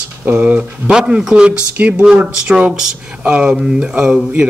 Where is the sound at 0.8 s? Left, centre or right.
Centre.